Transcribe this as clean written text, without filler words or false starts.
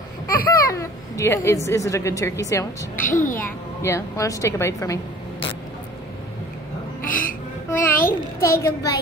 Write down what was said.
Is it a good turkey sandwich? Yeah. Yeah. Why don't you take a bite for me? When I take a bite.